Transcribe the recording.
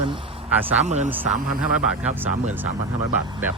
33,500 บาทครับ33,500 บาทแบบ